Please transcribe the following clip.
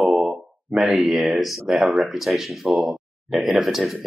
For many years. They have a reputation for innovative